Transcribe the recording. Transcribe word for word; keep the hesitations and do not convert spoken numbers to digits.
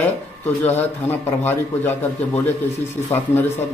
तो जो है थाना प्रभारी को जाकर के बोले कि इसी के साथ मेरे साथ।